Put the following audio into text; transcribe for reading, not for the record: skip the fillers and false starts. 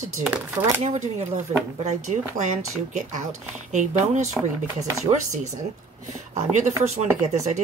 To do. For right now, we're doing your love reading, but I do plan to get out a bonus read because it's your season. You're the first one to get this. I did.